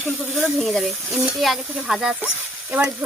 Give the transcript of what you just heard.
ফুলকপিগুলো ভেঙে যাবে, এমনিতেই আগে থেকে ভাজা আছে। এবার।